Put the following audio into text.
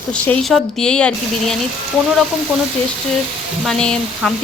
তো সেই সব দিয়েই আর কি বিরিয়ানির কোনো রকম কোনো টেস্টের মানে খামতি।